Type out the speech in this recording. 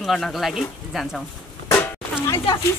गर्नको लागि जान्छौँ।